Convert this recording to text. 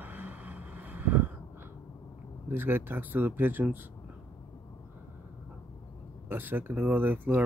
This guy talks to the pigeons. A second ago they flew.